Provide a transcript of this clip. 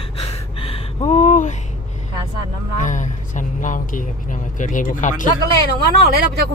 โอ้ย ขาสั่นน้ำลาย ฉันเล่าเมื่อกี้กับพี่น้องเกิดเหตุบ่คาดคิด แล้วก็เล่นออกมานอกเลยเราไปจะ